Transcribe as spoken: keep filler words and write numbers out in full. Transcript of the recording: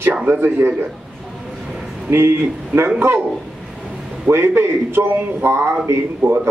讲的这些人，你能够违背中华民国的。